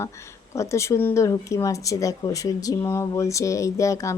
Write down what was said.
কত সুন্দর হুকি মারছে দেখো। সূর্যি মামা বলছে, এই দেখ।